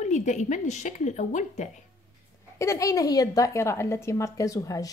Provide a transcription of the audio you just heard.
نولي دائما للشكل الأول تاعي. إذا أين هي الدائرة التي مركزها؟